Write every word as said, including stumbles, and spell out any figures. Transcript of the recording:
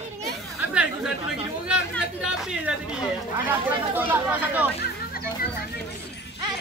Asal aku satu lagi dua orang, satu dah habis dah tadi. Ada kurang satu, kurang satu.